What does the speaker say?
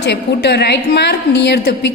છે, Put a right mark near the.